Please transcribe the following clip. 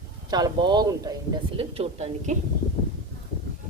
చాలా బాగుంటాయండి అసలు చూడటానికి.